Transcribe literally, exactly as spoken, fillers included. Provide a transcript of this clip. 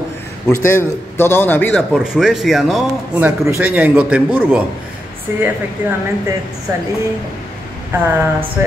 Usted toda una vida por Suecia, ¿no? Una Sí. cruceña en Gotemburgo. Sí, efectivamente salí a Suecia.